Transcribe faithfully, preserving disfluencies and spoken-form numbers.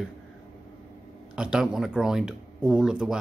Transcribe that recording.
I don't want to grind all of the way.